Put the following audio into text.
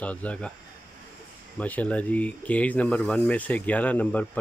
असातिज़ा का माशाल्लाह जी। Cage number 1 में से 11 नंबर पर।